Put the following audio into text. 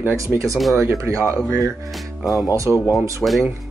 Next to me, because sometimes I get pretty hot over here. Also, while I'm sweating,